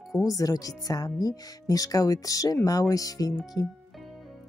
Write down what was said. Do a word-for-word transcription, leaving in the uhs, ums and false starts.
Z rodzicami mieszkały trzy małe świnki.